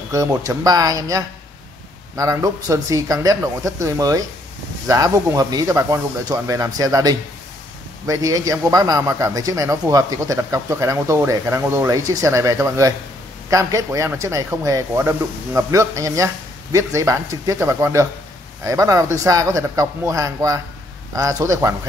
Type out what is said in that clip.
Cơ 1.3 anh em nhé. Na đang đúc, sơn si căng đét, nội ngoại thất tươi mới, giá vô cùng hợp lý cho bà con cùng lựa chọn về làm xe gia đình. Vậy thì anh chị em cô bác nào mà cảm thấy chiếc này nó phù hợp thì có thể đặt cọc cho Khải Đăng ô tô để Khải Đăng ô tô lấy chiếc xe này về cho mọi người. Cam kết của em là chiếc này không hề có đâm đụng ngập nước anh em nhé. Viết giấy bán trực tiếp cho bà con được. Đấy, bác nào từ xa có thể đặt cọc mua hàng qua số tài khoản của.